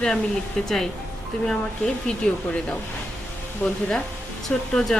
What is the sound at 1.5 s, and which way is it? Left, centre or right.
A woman's voice, centre.